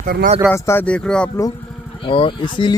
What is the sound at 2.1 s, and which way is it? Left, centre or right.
Speech, left.